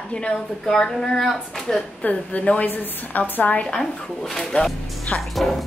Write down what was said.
You know, the gardener out, the noises outside. I'm cool with it though. Hi.